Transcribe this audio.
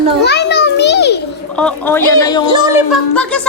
Why no me? Oo, yan na yung Lollipop baga sa.